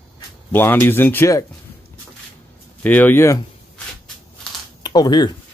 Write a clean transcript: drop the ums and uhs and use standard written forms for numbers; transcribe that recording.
Blondie's in check. Hell yeah. Over here.